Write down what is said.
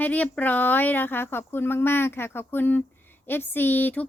ให้เรียบร้อยนะคะ ขอบคุณมากๆค่ะ ขอบคุณ FC ทุก